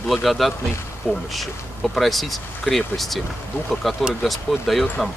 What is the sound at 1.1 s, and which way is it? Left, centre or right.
Speech, centre.